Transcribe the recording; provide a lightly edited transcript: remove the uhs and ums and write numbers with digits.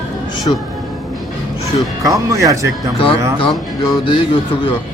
Şu. Şu. Kan mı gerçekten bu ya? Kan gövdeyi götürüyor.